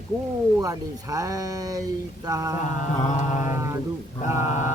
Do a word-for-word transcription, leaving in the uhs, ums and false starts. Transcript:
ကိုကဒီဆိုင်တာဒုတာ။